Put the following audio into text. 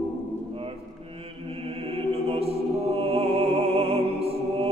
I've been in the storm.